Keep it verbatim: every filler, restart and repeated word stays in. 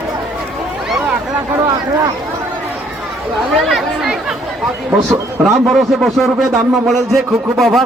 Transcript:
બસો રામ ભરોસે બસો રૂપિયા દાનમાં મળેલ છે. ખૂબ ખૂબ આભાર.